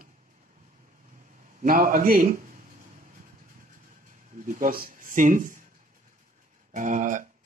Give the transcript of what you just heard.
Now again, because since